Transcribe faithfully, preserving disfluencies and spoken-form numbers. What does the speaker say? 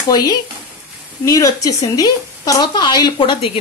పోయి నీరు వచ్చేసింది. తర్వాత ఆయిల్ కూడా దిగింది.